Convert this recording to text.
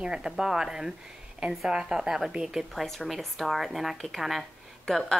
Here at the bottom, and so I thought that would be a good place for me to start, and then I could kind of go up.